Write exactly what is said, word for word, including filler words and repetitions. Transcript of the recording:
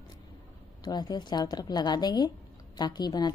थोड़ा तेल चारों तरफ लगा देंगे ताकि बना।